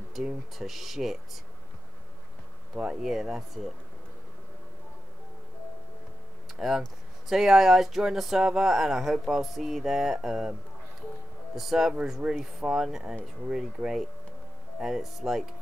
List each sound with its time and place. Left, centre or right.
0.2 s speech: centre
2.7 s speech: centre
6.6 s speech: centre
11.5 s speech: centre